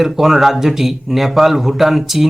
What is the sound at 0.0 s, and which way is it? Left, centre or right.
Speech, centre.